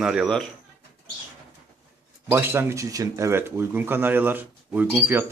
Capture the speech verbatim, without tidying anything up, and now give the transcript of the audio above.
Kanaryalar. Başlangıç için evet uygun kanaryalar. Uygun fiyatlı.